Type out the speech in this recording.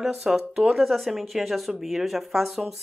Olha só, todas as sementinhas já subiram, já faço um